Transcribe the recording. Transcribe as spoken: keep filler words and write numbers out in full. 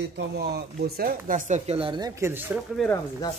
Tomon bo'lsa, dastavkalarini ham kelishtirib qilib beramiz.